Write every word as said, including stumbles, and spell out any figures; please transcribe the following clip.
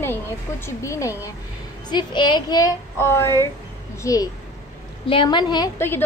नहीं है, कुछ भी नहीं है, सिर्फ एग है और ये लेमन है। तो ये।